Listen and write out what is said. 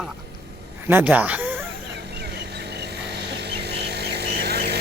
என்னத்தா?